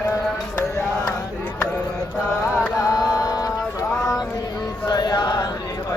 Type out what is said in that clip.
सह्याद्री पर्वताला स्वामी सह्याद्री.